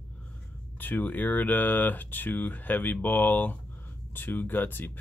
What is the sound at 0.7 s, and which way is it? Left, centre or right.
Speech, left.